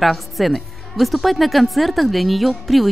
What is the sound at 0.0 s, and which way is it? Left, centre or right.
A woman's voice, centre.